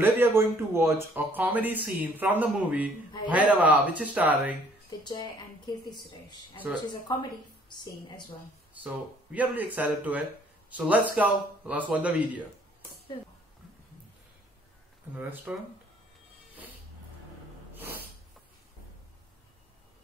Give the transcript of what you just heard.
Today we are going to watch a comedy scene from the movie Bhairava, which is starring Vijay and Keerthy Suresh, and which is a comedy scene as well. So we are really excited to it. So let's go, let's watch the video. In a restaurant.